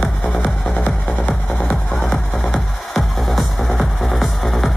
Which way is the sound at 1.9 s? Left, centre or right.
Centre.